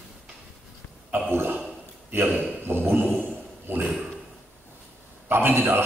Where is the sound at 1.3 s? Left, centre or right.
Right.